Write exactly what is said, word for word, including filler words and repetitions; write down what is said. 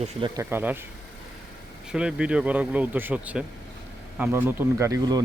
আসলে একটা কালার। আসলে ভিডিও করারগুলো উদ্দেশ্য হচ্ছে আমরা নতুন গাড়িগুলো।